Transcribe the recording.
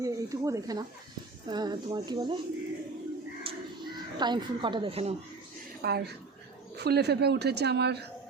এইটুকুও দেখে নাও, তোমার কি বলে টাইম ফুল কটা দেখে নাও। আর ফুলে ফেপে উঠেছে আমার।